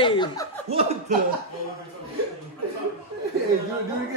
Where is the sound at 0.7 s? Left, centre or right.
Centre.